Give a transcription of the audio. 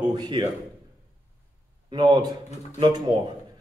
Here, not more.